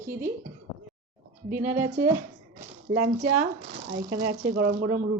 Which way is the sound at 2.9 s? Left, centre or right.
Right.